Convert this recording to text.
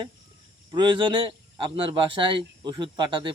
প্রয়োজনে আপনার বাসায় ওষুধ পাঠাতে।